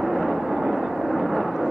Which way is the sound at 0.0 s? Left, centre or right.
Centre.